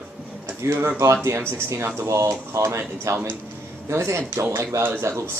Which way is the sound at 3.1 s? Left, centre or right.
Right.